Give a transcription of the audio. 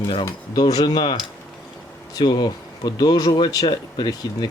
Довжина цього подовжувача перехідника.